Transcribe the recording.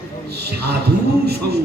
সাধু সঙ্গ।